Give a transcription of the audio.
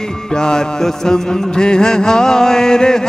प्यार को समझे हैं हाय रे।